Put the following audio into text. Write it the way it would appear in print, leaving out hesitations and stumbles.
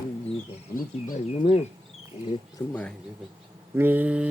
Amu ti bai na me. Ni tumai. Ni.